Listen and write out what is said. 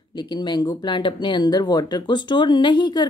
लेकिन mango plant अपने अंदर वाटर को स्टोर नहीं कर।